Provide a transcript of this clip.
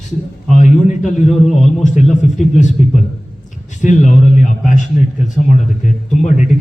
ಆ ಯೂನಿಟಲ್ಲಿ ಇರೋರು ಆಲ್ಮೋಸ್ಟ್ ಎಲ್ಲ 50+ ಪೀಪಲ್. ಸ್ಟಿಲ್ ಅವರಲ್ಲಿ ಆ ಪ್ಯಾಷನೇಟ್ ಕೆಲಸ ಮಾಡೋದಕ್ಕೆ ತುಂಬ.